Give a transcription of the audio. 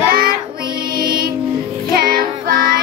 That we can fly.